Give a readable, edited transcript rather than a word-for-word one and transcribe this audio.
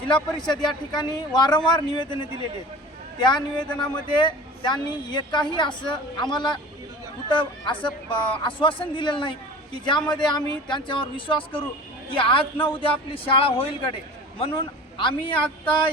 जिल्हा परिषद या ठिकाणी वारंवार निवेदने दिलेली आहेत. त्या निवेदनामध्ये त्यांनी एकाही असं आम्हाला कुठं असं आश्वासन दिलेलं नाही की ज्यामध्ये आम्ही त्यांच्यावर विश्वास करू की आज न उद्या आपली शाळा होईल गडे. म्हणून आम्ही आता.